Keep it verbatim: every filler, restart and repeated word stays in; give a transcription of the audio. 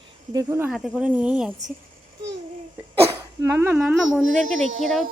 দেখুন, ও হাতে করে নিয়েই যাচ্ছে। মাম্মা, মাম্মা, বন্ধুদেরকে দেখিয়ে দাও।